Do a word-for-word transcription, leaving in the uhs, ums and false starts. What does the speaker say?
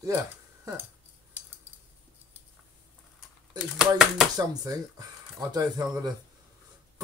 Yeah. It's raining something. I don't think I'm gonna.